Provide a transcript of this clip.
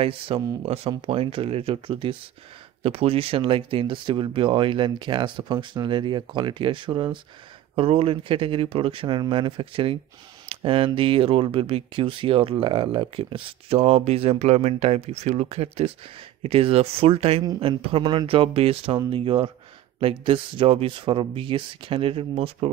Some point related to this. The position, like the industry will be oil and gas, the functional area quality assurance, role in category production and manufacturing, and the role will be QC or lab chemist. Job is employment type. If you look at this, it is a full-time and permanent job based on your, like this job is for a BSc candidate most probably.